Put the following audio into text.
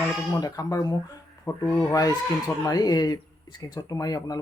আপোনালোকক মই দেখাম বাৰু মোৰ ফটো হয় স্ক্ৰীনশ্বট মাৰি, এই স্ক্ৰীনশ্বটটো মাৰি আপোনালোক।